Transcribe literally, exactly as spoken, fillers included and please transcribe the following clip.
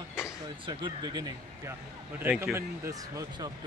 So it's a good beginning. Yeah, would Thank you. Recommend this workshop.